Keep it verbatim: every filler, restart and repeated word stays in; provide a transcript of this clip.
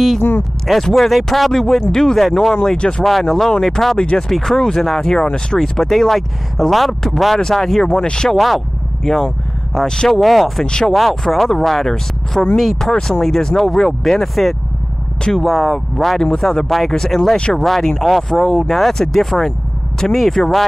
As where they probably wouldn't do that normally, just riding alone. They probably just be cruising out here on the streets. But they like, a lot of riders out here want to show out, you know, uh, show off and show out for other riders. For me personally, there's no real benefit to uh, riding with other bikers unless you're riding off-road. Now that's a different, to me, if you're riding